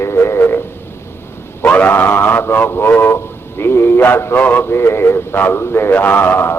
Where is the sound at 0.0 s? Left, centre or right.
Left.